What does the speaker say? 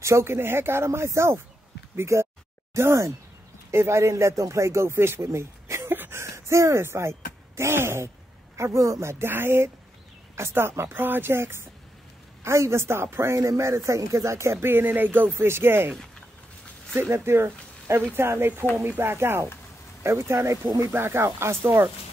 Choking the heck out of myself because done if I didn't let them play go fish with me. Serious, like, dang, I ruined my diet. I stopped my projects. I even stopped praying and meditating because I kept being in a go fish game. Sitting up there, every time they pull me back out. Every time they pull me back out, I start.